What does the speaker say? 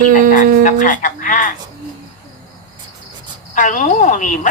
ล่ะจ้ะ คลับคล้ายคลับคลา ถ้างูนี่ม